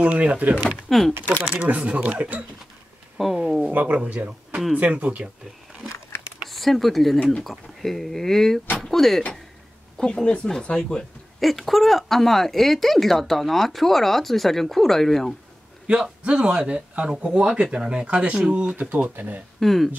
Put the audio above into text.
になってるやろ。うん。おっさん昼寝すんのこれ。ほう。枕も一やろ。うん。扇風機あって。扇風機で寝んのか。へえ。ここで、ここ昼寝すんの最高や。え、これは、あ、まあ、ええ天気だったな。今日は暑いさけんクーラーいるやん。いや、それでもあれで、ここ開けたらね、風シューって通ってね。うん。